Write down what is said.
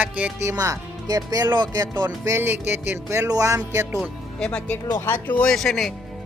કેતીમાં કે પેલો કહેતો ને પેલી કહેતી ને પેલું આમ કહેતું ને, એમાં કેટલું સાચું હોય છે ને.